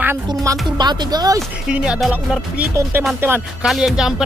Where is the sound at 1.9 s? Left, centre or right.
Centre.